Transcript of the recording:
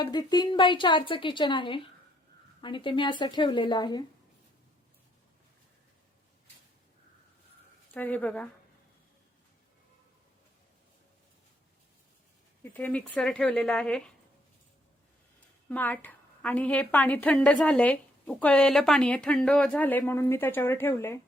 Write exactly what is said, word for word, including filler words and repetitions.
अगदी तीन bye चारचं kitchen आहे आणि ते मी असं ठेवलेलं आहे. तर हे बघा, इथे मिक्सर ठेवलेला आहे, माठ, आणि हे पाणी थंड झालंय, उकळलेलं पाणी आहे, थंड झालंय म्हणून मी त्याच्यावर ठेवलंय.